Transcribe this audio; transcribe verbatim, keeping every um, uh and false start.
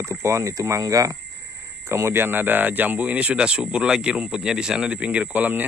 Satu pohon itu mangga. Kemudian ada jambu, ini sudah subur lagi rumputnya di sana di pinggir kolamnya.